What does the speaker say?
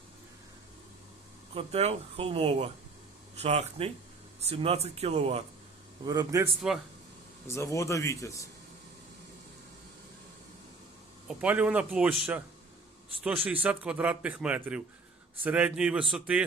Котел Холмова шахтний 17 кВт. Виробництва завода «Вітязь». Опалювана площа 160 квадратних метрів середньої висоти.